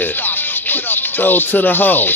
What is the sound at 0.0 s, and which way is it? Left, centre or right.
Music, left.